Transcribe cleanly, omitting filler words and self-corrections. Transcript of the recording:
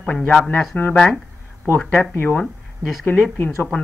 Punjab national bank, post है peon, जिसके लिए 315।